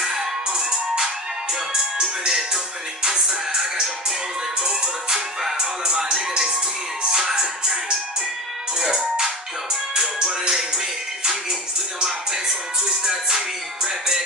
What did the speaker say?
Yeah. Yo, what are they with? VVs, look at my face on Twitch.tv. Rap.